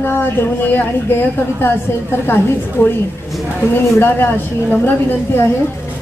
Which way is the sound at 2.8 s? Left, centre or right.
Left.